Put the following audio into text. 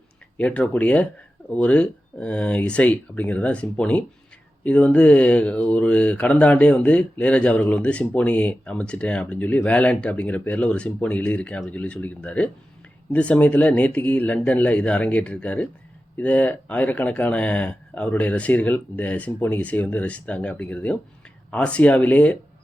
ஏற்றக்கூடிய ஒரு இசை அப்படிங்கிறது தான் சிம்போனி. இது வந்து ஒரு கடந்த ஆண்டே வந்து இளையராஜா அவர்கள் வந்து சிம்போனி அமைச்சிட்டேன் அப்படின்னு சொல்லி வேலண்ட் அப்படிங்கிற பேரில் ஒரு சிம்போனி எழுதியிருக்கேன் அப்படின்னு சொல்லியிருந்தார். இந்த சமயத்தில் நேத்திக்கு லண்டனில் இதை அரங்கேற்றிருக்காரு. இதை ஆயிரக்கணக்கான அவருடைய ரசிகர்கள் இந்த சிம்போனி இசையை வந்து ரசித்தாங்க அப்படிங்கிறதையும், ஆசியாவிலே.